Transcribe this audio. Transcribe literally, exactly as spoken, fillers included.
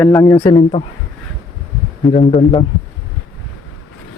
Yan lang yung semento. Hanggang doon lang.